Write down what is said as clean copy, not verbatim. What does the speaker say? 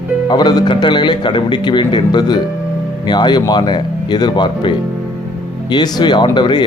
அவரது கட்டளைகளை கடைபிடிக்க வேண்டும் என்பது நியாயமான எதிர்பார்ப்பே. இயேசுவை ஆண்டவரே.